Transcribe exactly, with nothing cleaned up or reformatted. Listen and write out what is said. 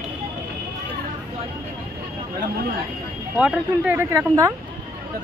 Water filter এটা কীরকম দাম?